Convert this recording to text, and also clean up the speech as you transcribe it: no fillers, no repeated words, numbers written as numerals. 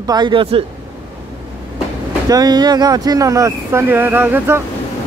8164，将医院看青龙的3点台客车。